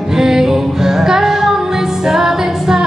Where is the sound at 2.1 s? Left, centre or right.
Centre.